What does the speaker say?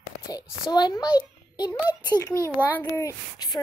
Okay, so it might take me longer for